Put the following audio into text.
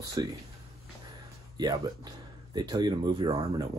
See. Yeah, but they tell you to move your arm and it won't.